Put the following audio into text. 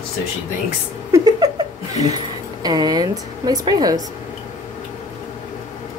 So she thinks. And my spray hose.